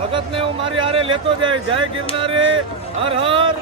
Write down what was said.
ભગતને હું મારી હારે લેતો જાય. જય ગિરનારી, હર હર.